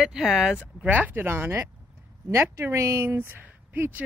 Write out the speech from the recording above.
It has grafted on it nectarines, peaches.